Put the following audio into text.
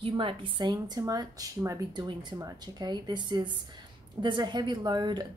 You might be saying too much, you might be doing too much, okay? There's a heavy load.